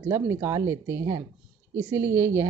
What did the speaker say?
मतलब निकाल लेते हैं। इसीलिए यह।